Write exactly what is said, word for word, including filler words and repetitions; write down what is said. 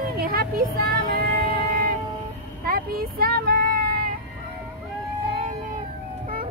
Happy summer! Happy summer!